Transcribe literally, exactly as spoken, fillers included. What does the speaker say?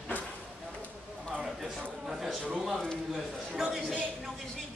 Ma una piazza, una piazza Roma. Non che se, non che se.